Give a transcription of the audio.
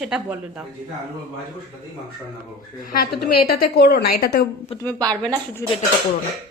সেটা বলে দাও। যেটা আলু ভাজবো সেটাতেই মাংস রান্না করবো। হ্যাঁ, তো তুমি এটাতে করো না, এটাতে তুমি পারবে না, শুধু শুধু এটাতে করো না।